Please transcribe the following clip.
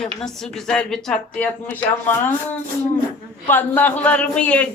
Nasıl güzel bir tatlı yapmış ama parmaklarımı yedim.